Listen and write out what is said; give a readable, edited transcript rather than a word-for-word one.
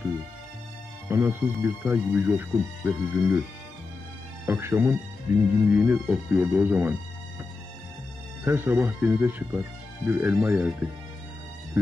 Anasız bir tay gibi coşkun ve hüzünlü. Akşamın dinginliğini otluyordu o zaman. Her sabah denize çıkar, bir elma yerdi.